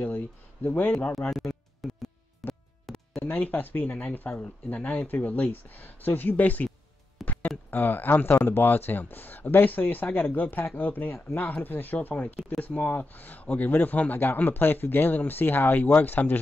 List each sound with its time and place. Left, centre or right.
0.0 s speech: left
1.3 s music: centre
3.2 s speech: left